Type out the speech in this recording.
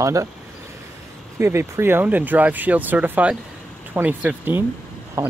Honda. We have a pre-owned and DriveShield certified 2015 Honda.